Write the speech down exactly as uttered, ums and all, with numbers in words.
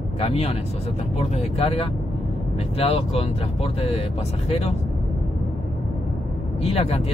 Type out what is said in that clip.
Camiones, o sea, transportes de carga mezclados con transporte de pasajeros y la cantidad.